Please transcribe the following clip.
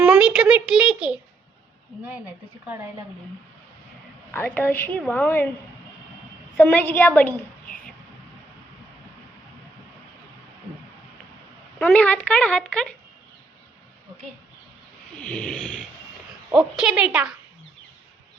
Mummy, इथलं मिटले की. नाही नाही, तशी काढायला लागली मी. आता अशी वान समज गया बडी. मम्मी, हात काढ, हात काढ. ओके. ओके बेटा.